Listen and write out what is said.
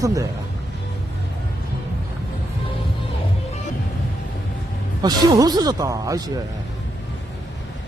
같은데. 아, 씨발, 없어졌다, 아이씨.